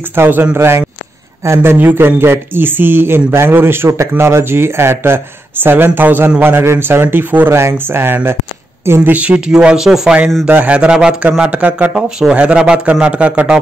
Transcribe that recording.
6,000 rank. And then you can get ECE in Bangalore Institute of Technology at 7,174 ranks. And in this sheet you also find the Hyderabad Karnataka cutoff. So Hyderabad Karnataka cutoff